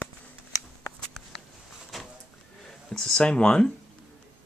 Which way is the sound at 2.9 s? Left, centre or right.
Centre.